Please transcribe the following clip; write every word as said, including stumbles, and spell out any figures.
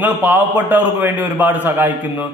നിങ്ങൾ പാവപ്പെട്ടവർക്ക് വേണ്ടി ഒരുപാട് സഹായിക്കുന്നു.